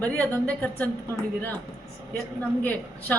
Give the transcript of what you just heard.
ಬರೀ ಅದೊಂದೇ ಖರ್ಚು ಅಂದ್ಕೊಂಡಿದ್ದೀರಾ? ನಮಗೆ.